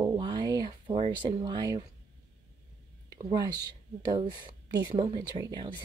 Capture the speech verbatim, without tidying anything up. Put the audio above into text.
Why force and why rush those these moments right now? This